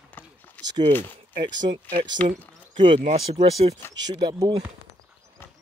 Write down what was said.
It's good. Excellent, excellent. Good. Nice aggressive. Shoot that ball.